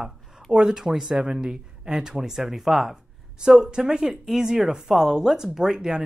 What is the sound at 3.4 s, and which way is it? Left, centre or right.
A woman's voice, centre.